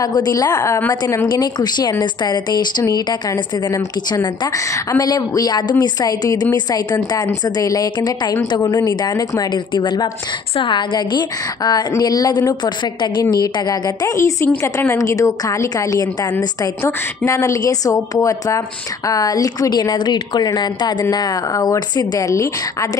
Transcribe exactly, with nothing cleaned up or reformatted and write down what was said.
ಆಗೋದಿಲ್ಲ, ಮತ್ತು ನಮಗೇನೆ ಖುಷಿ ಅನ್ನಿಸ್ತಾ ಇರುತ್ತೆ ಎಷ್ಟು ನೀಟಾಗಿ ಕಾಣಿಸ್ತಿದೆ ನಮ್ಮ ಕಿಚನ್ ಅಂತ. ಆಮೇಲೆ ಅದು ಮಿಸ್ ಆಯಿತು, ಇದು ಮಿಸ್ ಆಯಿತು ಅಂತ ಅನ್ಸೋದೇ ಇಲ್ಲ, ಯಾಕೆಂದರೆ ಟೈಮ್ ತೊಗೊಂಡು ನಿಧಾನಕ್ಕೆ ಮಾಡಿರ್ತೀವಲ್ವ. ಸೊ ಹಾಗಾಗಿ ಎಲ್ಲದನ್ನು ಪರ್ಫೆಕ್ಟಾಗಿ ನೀಟಾಗಿ ಆಗತ್ತೆ. ಈ ಸಿಂಕ್ ಹತ್ರ ನನಗಿದು ಖಾಲಿ ಖಾಲಿ ಅಂತ ಅನ್ನಿಸ್ತಾ ಇತ್ತು. ನಾನು ಅಲ್ಲಿಗೆ ಸೋಪು ಅಥವಾ ಲಿಕ್ವಿಡ್ ಏನಾದರೂ ಇಟ್ಕೊಳ್ಳೋಣ ಅಂತ ಅದನ್ನು ಒರೆಸಿದ್ದೆ ಅಲ್ಲಿ. ಆದರೆ.